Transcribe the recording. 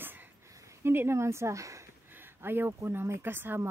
Hindi naman sa ayaw ko na may kasama.